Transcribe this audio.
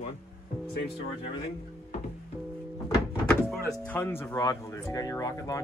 One. Same storage and everything. This boat has tons of rod holders. You got your rocket launcher.